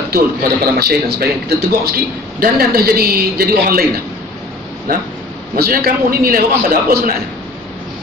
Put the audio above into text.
Betul kepada para masyayikh dan sebagainya. Kita tegur sikit dan dah jadi orang lain dah. Nah, maksudnya kamu ni nilai orang pada apa sebenarnya?